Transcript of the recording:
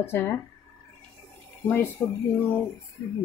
है। मैं इसको।